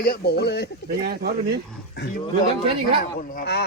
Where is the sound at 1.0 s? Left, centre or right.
Right.